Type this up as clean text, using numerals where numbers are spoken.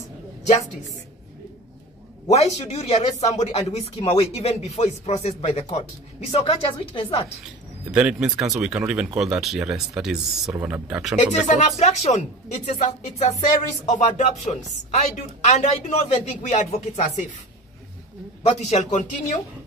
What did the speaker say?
Justice. Why should you rearrest somebody and whisk him away even before it's processed by the court? Mr. Okatch has witnessed that. Then it means, counsel, we cannot even call that rearrest. That is sort of an abduction. It is an abduction. It's a series of adoptions. I do not even think we advocates are safe. But we shall continue.